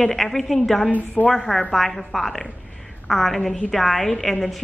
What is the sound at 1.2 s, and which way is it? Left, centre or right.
A woman's voice, centre.